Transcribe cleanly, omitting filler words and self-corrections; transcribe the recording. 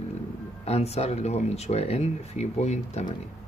answer اللي هو من شوية N في 0.8.